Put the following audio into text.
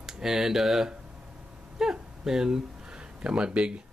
And yeah, and got my big